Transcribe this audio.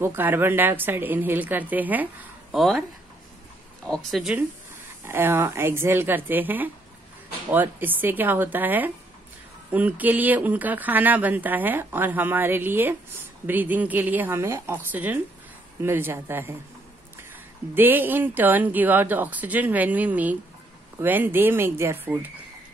वो carbon dioxide inhale करते हैं और ऑक्सीजन एक्सहेल करते हैं, और इससे क्या होता है, उनके लिए उनका खाना बनता है और हमारे लिए ब्रीदिंग के लिए हमें ऑक्सीजन मिल जाता है। They in turn give out the oxygen when they make their food.